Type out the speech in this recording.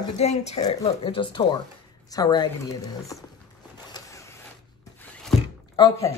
The dang tear, look, it just tore. That's how raggedy it is. Okay.